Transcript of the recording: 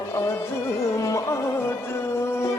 Adım adım.